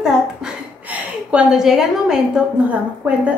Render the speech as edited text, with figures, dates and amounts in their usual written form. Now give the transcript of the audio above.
Cuando llega el momento nos damos cuenta.